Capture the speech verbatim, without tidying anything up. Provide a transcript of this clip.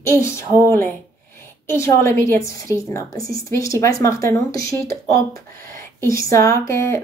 Ich hole, ich hole mir jetzt Frieden ab. Es ist wichtig, weil es macht einen Unterschied, ob ich sage,